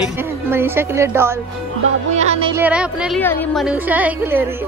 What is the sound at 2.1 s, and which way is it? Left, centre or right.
Music, right.